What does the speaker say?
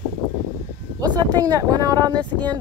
What's that thing that went out on this again?